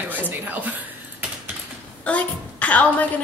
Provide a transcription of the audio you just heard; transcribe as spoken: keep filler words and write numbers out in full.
I always need help. Like, how am I gonna